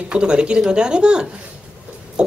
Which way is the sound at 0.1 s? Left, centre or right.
Centre.